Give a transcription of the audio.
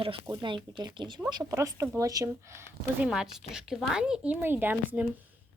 Іграшку одненьку тільки візьму, щоб просто було чим позайматися трошки Вані, і ми йдемо з ним.